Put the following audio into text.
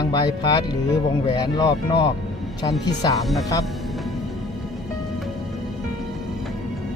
บายพาสหรือวงแหวนรอบนอกชั้นที่ 3 นะครับ